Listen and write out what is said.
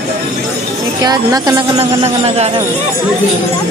ये क्या नक नक नक नक नक आ रहा है।